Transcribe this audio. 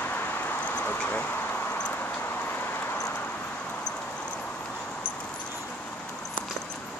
Okay.